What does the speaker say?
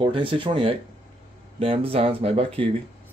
14C28, Dam Designs, made by Kubey.